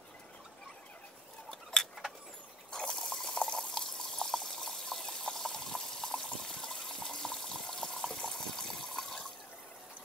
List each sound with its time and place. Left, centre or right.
1.5 s tick-tock: centre
2.7 s water: centre